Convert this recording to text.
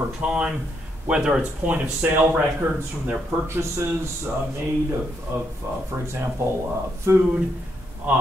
Time, whether it's point of sale records from their purchases made of, for example, food.